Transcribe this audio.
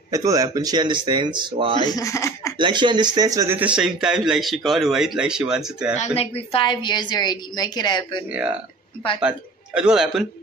It will happen. She understands why. Like, she understands, but at the same time, like, she can't wait. Like, she wants it to happen. I'm like, we're 5 years already. Make it happen. Yeah. But it will happen.